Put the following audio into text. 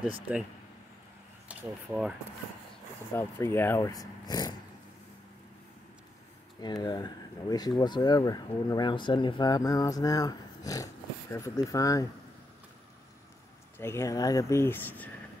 This thing so far. It's about 3 hours. And no issues whatsoever. Holding around 75 miles an hour. Perfectly fine. Taking it like a beast.